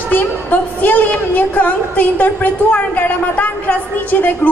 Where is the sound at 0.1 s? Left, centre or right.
Left.